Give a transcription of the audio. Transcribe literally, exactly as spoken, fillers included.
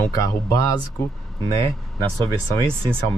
É um carro básico, né? Na sua versão essencialmente.